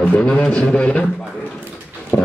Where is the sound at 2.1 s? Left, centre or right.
Left.